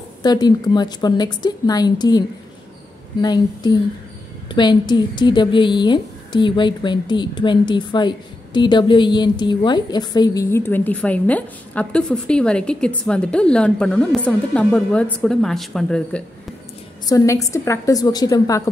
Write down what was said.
13க்கு merge பண்ணணும். Next 19, 19, 20, TWENTY 20, 25, TWENTY FIVE 25னு up to 50 வரைக்கும் kids வந்துட்டு லேர்ன் பண்ணணும். நெக்ஸ்ட் வந்துட்டு நம்பர் வேர்ட்ஸ் கூட மேட்ச் பண்ணுறதுக்கு. So next practice work sheet நம்ம பார்க்க.